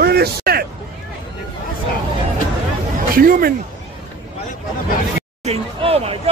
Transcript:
Look at this shit. Human. Oh my God.